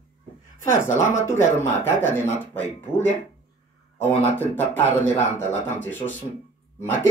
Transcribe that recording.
Fa ry zalahy matory ary ny mahagaga any anaty baiboly a, ao anatin'ny tantara niarahan-dalahy tamin'i Jesosy. Matetika.